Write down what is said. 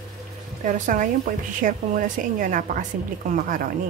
Pero sa ngayon po, i-share ko muna sa inyo, napakasimple kong macaroni.